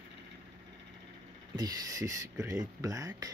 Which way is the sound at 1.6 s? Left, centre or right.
Centre.